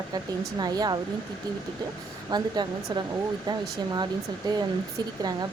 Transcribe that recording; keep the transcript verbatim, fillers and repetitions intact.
அக்கா டென்ஷன் ஆகி அவரையும் திட்டி விட்டுட்டு வந்துட்டாங்கன்னு சொல்கிறாங்க. ஓ, இதுதான் விஷயமா அப்படின்னு சொல்லிட்டு சிரிக்கிறாங்க.